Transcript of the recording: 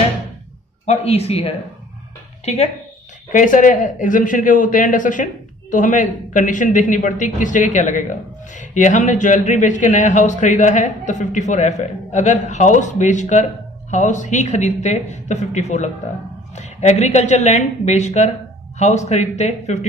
और EC है, ठीक है। कई सारे एग्जाम्पशन के होते हैं अंडर सेक्शन, तो हमें कंडीशन देखनी पड़ती है किस जगह क्या लगेगा। ये हमने ज्वेलरी बेच के नया हाउस खरीदा है तो 54F है। अगर हाउस बेचकर हाउस ही खरीदते तो 54 लगता। एग्रीकल्चर लैंड बेचकर हाउस खरीदते 50।